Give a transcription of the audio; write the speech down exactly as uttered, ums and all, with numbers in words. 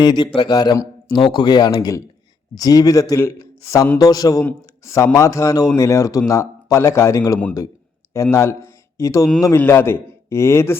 നീതി പ്രകാരം നോക്കുകയാണെങ്കിൽ ജീവിതത്തിൽ സന്തോഷവും സമാധാനവും നിലനിർത്തുന്ന പല കാര്യങ്ങളുമുണ്ട്. എന്നാൽ ഇതൊന്നുമില്ലാതെ ഏത്.